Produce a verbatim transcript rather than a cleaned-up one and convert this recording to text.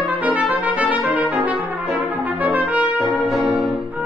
(no speech)